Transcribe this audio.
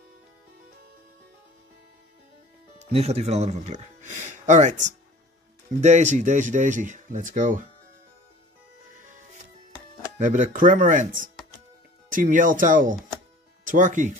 Nu gaat hij veranderen van kleur. Alright. Daisy, Daisy, Daisy. Let's go. We hebben de Cramorant. Team Yell Towel. Thwackey.